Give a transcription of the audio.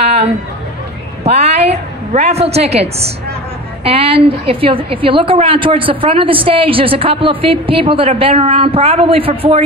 Buy raffle tickets. And if you look around towards the front of the stage, there's a couple of people that have been around probably for 40